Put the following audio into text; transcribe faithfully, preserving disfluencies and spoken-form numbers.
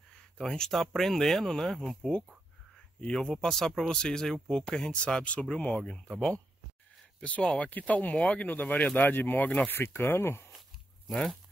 Então a gente está aprendendo, né, um pouco, e eu vou passar para vocês aí o pouco que a gente sabe sobre o mogno, tá bom? Pessoal, aqui está o mogno da variedade mogno africano, né?